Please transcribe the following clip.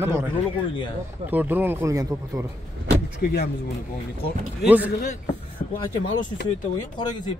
Bor. Roli qo'yilgan. To'rt rol qo'yilgan, to'ppa to'g'ri. 3 kelganmiz buni. Eng qizig'i, bu aka молочный цвет da bo'lgan, qoraga.